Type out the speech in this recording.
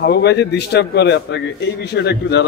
হাবু ভাই যে ডিস্টার্ব করে আপনাকে, এই বিষয়টা একটু জানা।